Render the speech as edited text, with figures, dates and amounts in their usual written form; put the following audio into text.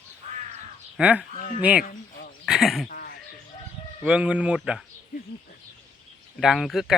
ฮะ เมฆ เบิ่งมันมุดอ่ะ ดังคือกัน